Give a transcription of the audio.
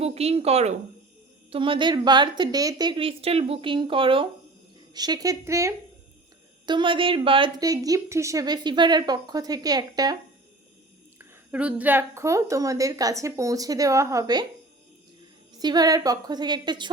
Booking করো, তোমাদের বার্থডেতে ক্রিস্টাল বুকিং করো, সেক্ষেত্রে তোমাদের বার্থডে গিফট হিসেবে সিভারার পক্ষ থেকে একটা রুদ্রাক্ষ তোমাদের কাছে পৌঁছে দেওয়া হবে। সিভারার পক্ষ থেকে একটা।